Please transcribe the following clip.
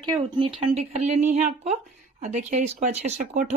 के उतनी ठंडी कर लेनी है आपको। और देखिए इसको अच्छे से कोट।